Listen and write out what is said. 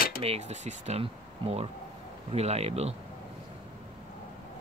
makes the system more reliable.